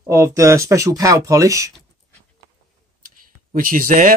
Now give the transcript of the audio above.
of the special power polish, which is there.